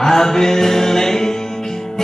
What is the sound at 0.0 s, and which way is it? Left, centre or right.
Music, centre.